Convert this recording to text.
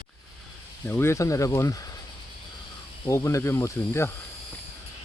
네, 위에서 내려본 오분해변 모습인데요.